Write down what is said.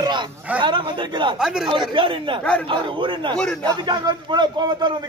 யாரோ வந்திருக்கிறார். அவர் பேர் என்ன? அவர் ஊர் என்ன? எதுக்காக வந்து போல கோபத்தோடு வந்து?